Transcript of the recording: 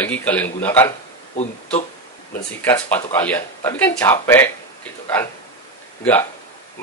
Lagi kalian gunakan untuk mensikat sepatu kalian. Tapi kan capek gitu kan. Enggak.